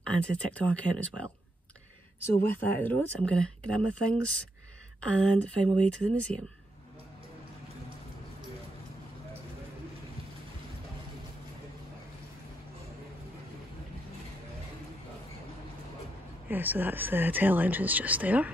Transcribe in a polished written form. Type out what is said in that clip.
And to the TikTok account as well. So with that out of the road, I'm going to grab my things and find my way to the museum. Yeah, so that's the hotel entrance just there.